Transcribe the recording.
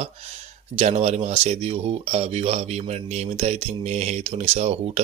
ජනවාරි මාසයේදී ඔහු විවාහ වීම නියමිතයි. ඉතින් මේ හේතුව නිසා ඔහුට.